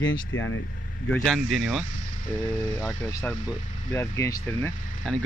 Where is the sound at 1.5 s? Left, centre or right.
Right.